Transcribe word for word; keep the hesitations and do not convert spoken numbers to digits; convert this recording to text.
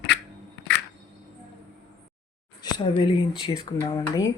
Stove వెలిగించి చేసుకుందామండి.